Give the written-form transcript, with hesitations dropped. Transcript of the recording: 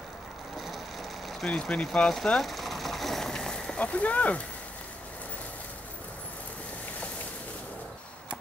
Spinny, spinny faster. Off we go.